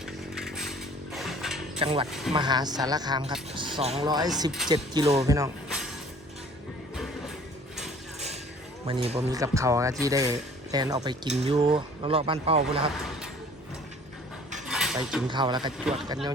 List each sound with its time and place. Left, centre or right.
0.0 s chainsaw: centre
1.8 s speech: centre
2.0 s speech: centre
2.3 s speech: centre
8.9 s speech: centre
14.7 s dishes: centre
15.3 s speech: centre
15.8 s speech: centre